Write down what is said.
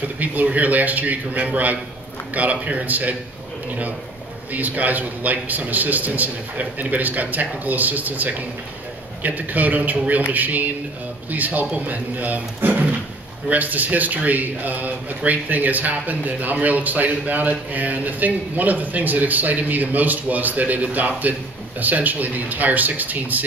For the people who were here last year, you can remember I got up here and said, you know, these guys would like some assistance, and if anybody's got technical assistance, I can get the code onto a real machine. Please help them, and the rest is history. A great thing has happened, and I'm real excited about it. And one of the things that excited me the most was that it adopted essentially the entire 16C.